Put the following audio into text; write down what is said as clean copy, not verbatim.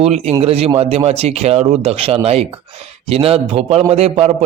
इंग्रजी माध्यमाची खेळाडू दक्षा नाईक हिनं भोपाळमध्ये पार.